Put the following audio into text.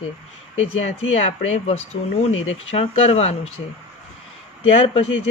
કે જ્યાંથી આપણે વસ્તુનું નિરીક્ષણ કરવાનું છે. ત્યાર પછી જે.